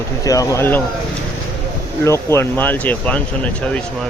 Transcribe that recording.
છે. આ માલનો લોકવન માલ છે, 526માં.